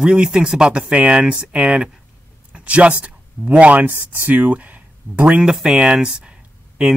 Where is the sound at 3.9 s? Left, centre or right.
Right.